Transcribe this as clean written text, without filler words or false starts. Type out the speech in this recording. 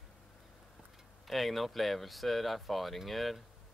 Egne opplevelser, erfaringer.